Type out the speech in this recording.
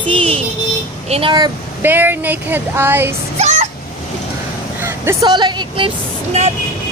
See in our bare naked eyes. The solar eclipse not.